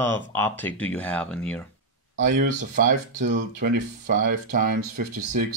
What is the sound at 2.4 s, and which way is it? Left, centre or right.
Speech, right.